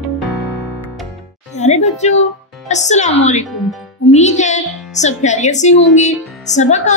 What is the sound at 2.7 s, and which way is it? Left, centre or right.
Speech, centre.